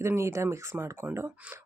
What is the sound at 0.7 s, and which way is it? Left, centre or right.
Speech, right.